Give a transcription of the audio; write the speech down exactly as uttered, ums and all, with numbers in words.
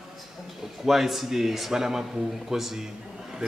Why sile sibala amabhuku? Because.